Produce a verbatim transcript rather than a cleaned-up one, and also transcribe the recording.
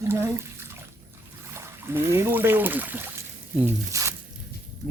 ഞാൻ മീനും കൊണ്ടേ കൊടുക്കും. ഉം.